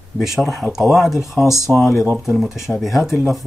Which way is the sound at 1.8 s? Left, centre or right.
Centre.